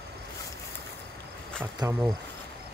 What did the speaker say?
Attāmmu.